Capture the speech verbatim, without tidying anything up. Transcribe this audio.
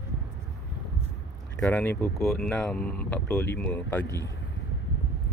Sekarang ni pukul enam empat puluh lima pagi.